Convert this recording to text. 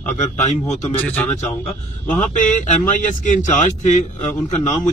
अगर टाइम हो तो मैं बताना चाहूंगा। वहां पे MIS के इंचार्ज थे, उनका नाम।